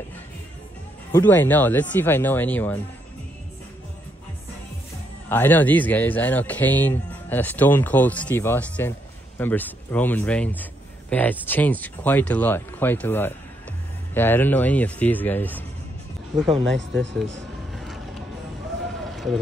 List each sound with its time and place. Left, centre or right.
1.1 s a man's voice: centre
5.3 s a man's voice: centre
16.6 s speech: right